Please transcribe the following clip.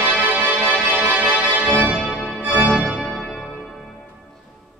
(no speech)